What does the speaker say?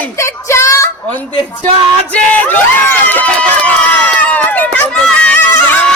অন্তেজ আছে।